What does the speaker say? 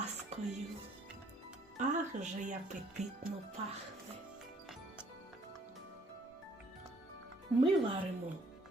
Ах же й апетитно пахне. Ми варимо.